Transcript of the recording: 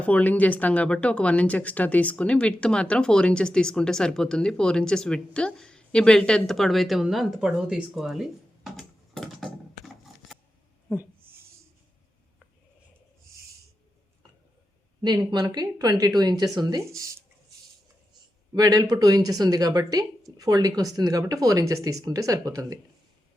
Folding చేస్తాం కాబట్టి ఒక 1 ఇంచ్ ఎక్స్ట్రా తీసుకుని విడ్త్ మాత్రం 4 ఇంచెస్ తీసుకుంటే సరిపోతుంది. 4 inches width. ఈ బెల్ట్ ఎంత పొడవు అయితే ఉందో అంత పొడవు తీసుకోవాలి. దీనికి మనకి 22 ఇంచెస్ ఉంది. వెడల్పు 2 ఇంచెస్ ఉంది కాబట్టి ఫోల్డింగ్ వస్తుంది కాబట్టి 4 ఇంచెస్ తీసుకుంటే సరిపోతుంది.